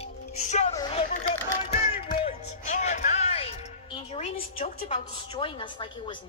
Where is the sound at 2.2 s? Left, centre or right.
Left.